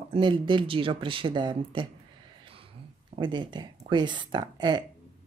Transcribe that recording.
del giro precedente. Vedete, questa è.